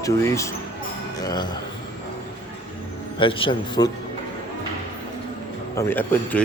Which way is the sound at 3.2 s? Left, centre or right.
Centre.